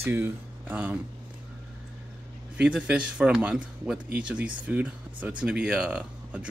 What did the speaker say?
To feed the fish for a month with each of these food. So it's going to be a